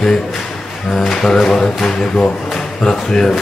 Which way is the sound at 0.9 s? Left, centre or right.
Centre.